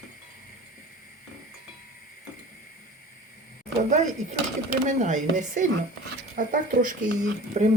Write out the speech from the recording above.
Вкладаю і трошки приминаю, не сильно, а так трошки її приминаю.